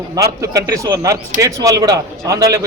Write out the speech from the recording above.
North countries, north states వాళ్ళు కూడా ఆంధ్రాలోకి.